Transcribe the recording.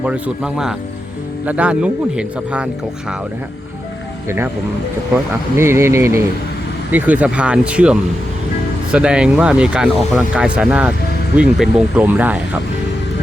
บริสุทธิ์มากๆ และด้านนู้นเห็นสะพานขาวๆนะฮะ เดี๋ยวนะผมจะ close up นี่นี่นี่นี่ นี่คือสะพานเชื่อม แสดงว่ามีการออกกำลังกายสามารถวิ่งเป็นวงกลมได้ครับ